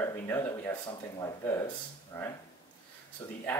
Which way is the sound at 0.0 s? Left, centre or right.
Centre.